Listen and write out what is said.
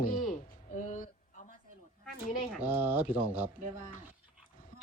นี่ เออ เอามาใส่รถ ห้ามอยู่ในหัน พี่น้องครับ แบบว่า